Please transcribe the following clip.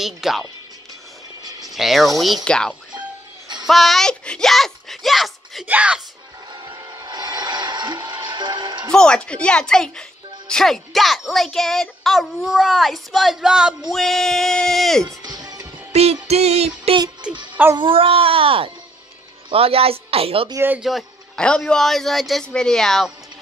Go. Here we go. 5. Yes! Yes! Yes! 4. Yeah, take that, Lincoln. All right, SpongeBob wins. BT, BT. All right. Well, guys, I hope you enjoy. I hope you all enjoyed this video.